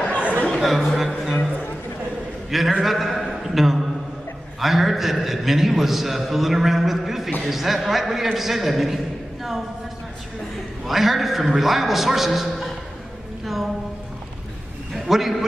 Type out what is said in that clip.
No. You hadn't heard about that? No. I heard that Minnie was fooling around with Goofy. Is that right? What do you have to say to that, Minnie? No, that's not true. Well, I heard it from reliable sources. No. What do